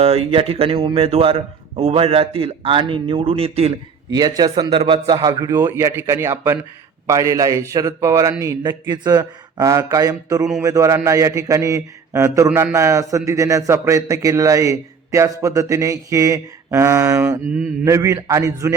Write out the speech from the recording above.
या ठिकाणी उमेदवार उभे राहतील आणि निवडून येतील याच्या संदर्भाचा हा व्हिडिओ या ठिकाणी आपण पाहिलेला आहे. शरद पवारांनी नक्कीच कायम तरुण उमेदवारांना या ठिकाणी तरुणांना संधी देण्याचा प्रयत्न केलेला आहे. त्याच पद्धतीने हे नवीन आणि जुन्या.